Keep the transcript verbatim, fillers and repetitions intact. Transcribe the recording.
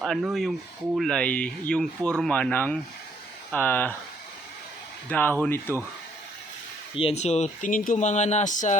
Ano yung kulay, yung forma ng ah, dahon nito. Yan, so tingin ko mga nasa